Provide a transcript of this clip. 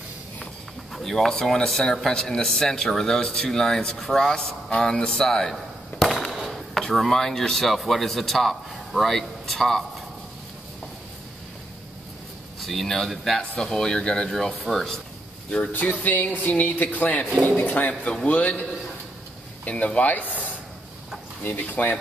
You also want to center punch in the center where those two lines cross on the side. To remind yourself what is the top, right top. So you know that that's the hole you're going to drill first. There are two things you need to clamp. You need to clamp the wood in the vise. You need to clamp